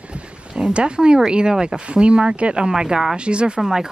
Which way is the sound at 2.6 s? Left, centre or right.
Right.